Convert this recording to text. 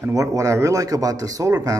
And what I really like about the solar panel